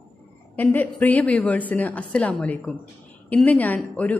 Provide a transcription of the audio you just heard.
എന്റെ പ്രിയ വ്യൂവേഴ്സിന് അസ്സലാമു അലൈക്കും. ഇന്ന് ഞാൻ ഒരു